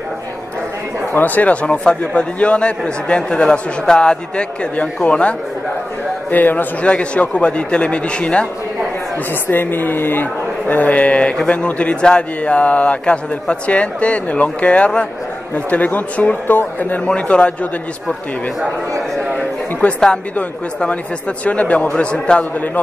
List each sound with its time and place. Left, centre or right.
1.1 s a man's voice: left
6.3 s a man's voice: left
9.5 s speech: left
10.7 s a man's voice: left
19.8 s a man's voice: left